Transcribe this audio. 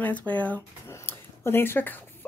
As well. Well, thanks for